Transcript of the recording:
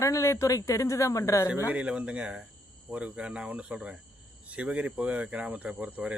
அறநிலையத்துறைக்கு தெரிஞ்சுதான் பண்றாரு. சிவகிரியில் வந்துங்க நான் ஒன்று சொல்கிறேன், சிவகிரி கிராமத்தை பொறுத்தவரையில்.